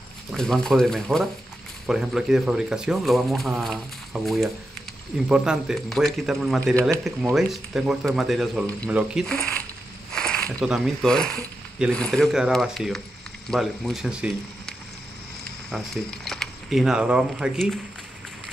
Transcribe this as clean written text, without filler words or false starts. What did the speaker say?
El banco de mejora, por ejemplo aquí de fabricación, lo vamos a buguear. Importante, voy a quitarme el material este, como veis, tengo esto de material solo, me lo quito. Esto también, todo esto, y el inventario quedará vacío. Vale, muy sencillo. Así. Y nada, ahora vamos aquí.